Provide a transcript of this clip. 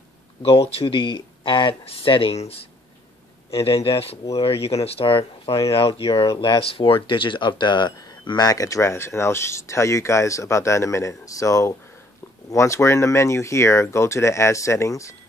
Go to the add settings, and then that's where you're going to start finding out your last four digits of the MAC address, and I'll tell you guys about that in a minute. So once we're in the menu here, go to the add settings.